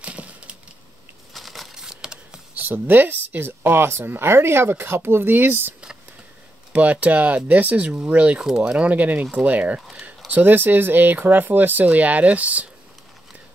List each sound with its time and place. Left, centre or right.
0.0 s splinter: right
1.3 s crumpling: centre
2.5 s speech: right
6.7 s speech: right
8.5 s speech: centre
8.8 s speech: right
9.8 s speech: centre
10.0 s speech: right